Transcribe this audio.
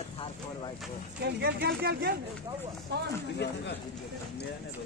Thar 4x4। खेल खेल खेल खेल खेल।